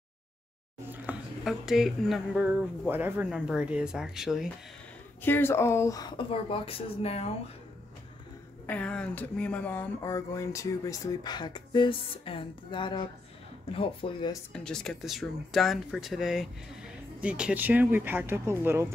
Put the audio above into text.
Update number, whatever number it is actually. Here's all of our boxes now. And me and my mom are going to basically pack this and that up and hopefully this and just get this room done for today. The kitchen, we packed up a little bit.